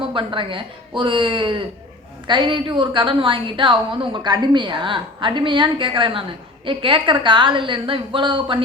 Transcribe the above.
பண்ணுறாங்க. ஒரு கை நீட்டி ஒரு கடன் வாங்கிட்டு அவங்க வந்து உங்களுக்கு அடிமையான்னு கேட்குறேன் நான். கேட்குறக்கு ஆள் இல்லைன்னு தான் இவ்வளோ பண்ணி.